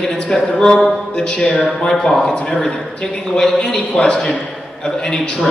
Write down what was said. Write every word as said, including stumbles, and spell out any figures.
Can inspect the rope, the chair, my pockets, and everything, taking away any question of any trick.